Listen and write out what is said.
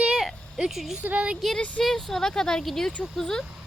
Üçüncü sırada gerisi sona kadar gidiyor, çok uzun.